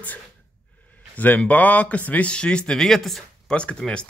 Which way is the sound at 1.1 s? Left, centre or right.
Left.